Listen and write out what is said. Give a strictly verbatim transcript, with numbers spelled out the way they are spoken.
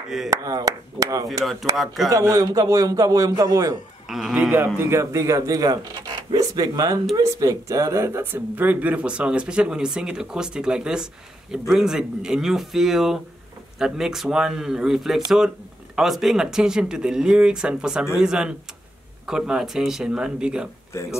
Wow, wow. Fila twakana. Mukaboyo, mukaboyo, mukaboyo, mukaboyo. Big up, big up, big up, big up. Respect, man, respect. Uh, that, that's a very beautiful song, especially when you sing it acoustic like this. It brings a, a new feel that makes one reflect. So I was paying attention to the lyrics, and for some Yeah. reason, caught my attention, man. Big up. Thanks.